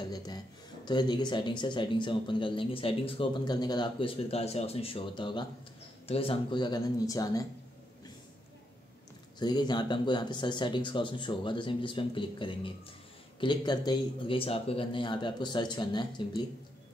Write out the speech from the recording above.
लेते हैं। तो ये देखिए सेटिंग्स है, सेटिंग्स हम ओपन कर लेंगे। सेटिंग्स को ओपन करने के बाद आपको इस प्रकार से ऑप्शन शो होता होगा। तो गाइस हमको क्या करना है, नीचे आना है। तो देखिए यहाँ पे हमको यहाँ पे सर्च सेटिंग्स का ऑप्शन शो होगा, तो सिंपली इस पर हम क्लिक करेंगे। क्लिक करते ही गाइस आपको करना है, यहाँ पे आपको सर्च करना है सिंपली।